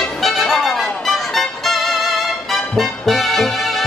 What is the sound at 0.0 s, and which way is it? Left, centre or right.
Music, centre.